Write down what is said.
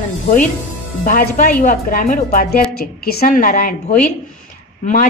भोईर, भाजपा युवा ग्रामीण उपाध्यक्ष किशन नारायण भोईर,